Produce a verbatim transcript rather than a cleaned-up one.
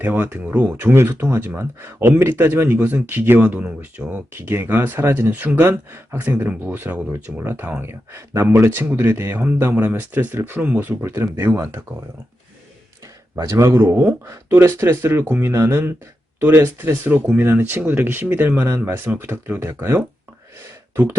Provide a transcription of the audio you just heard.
대화 등으로 종일 소통하지만 엄밀히 따지면 이것은 기계와 노는 것이죠. 기계가 사라지는 순간 학생들은 무엇을 하고 놀지 몰라 당황해요. 남몰래 친구들에 대해 험담을 하며 스트레스를 푸는 모습을 볼 때는 매우 안타까워요. 마지막으로 또래 스트레스를 고민하는 또래 스트레스로 고민하는 친구들에게 힘이 될 만한 말씀을 부탁드려도 될까요? 독자.